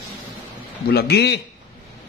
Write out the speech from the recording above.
Bulagi!